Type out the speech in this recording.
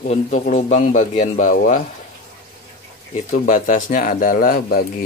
Untuk lubang bagian bawah itu batasnya adalah